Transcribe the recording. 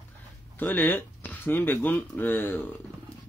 Tóile hín beggún